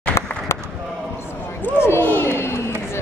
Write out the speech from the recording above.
Jeez.